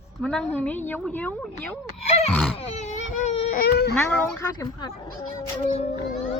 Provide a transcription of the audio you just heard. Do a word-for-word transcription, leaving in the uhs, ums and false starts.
มานั่งทางนี้เย้ยวเย้ยวเย้ยว นั่งลงค่ะเข็มขัด